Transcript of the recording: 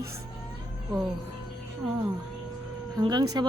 Oh. Hanggang sa